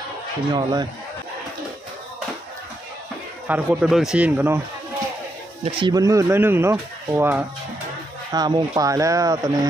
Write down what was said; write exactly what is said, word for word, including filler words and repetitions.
สุดยอดเลย พาทุกคนไปเบิ่งซีนกันเนาะ อยากสีมืดๆเลยหนึ่งเนาะเพราะว่า ห้าโมงปลายแล้วตอนนี้